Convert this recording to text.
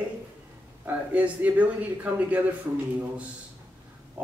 Is the ability to come together for meals.